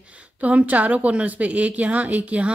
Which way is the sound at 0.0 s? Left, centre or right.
Right.